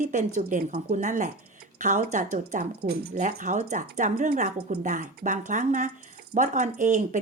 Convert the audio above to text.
ที่เป็นจุดเด่นของคุณนั่นแหละ เขาจะจดจำคุณและเขาจะจำเรื่องราวของคุณได้ บางครั้งนะบอสออนเองเป็น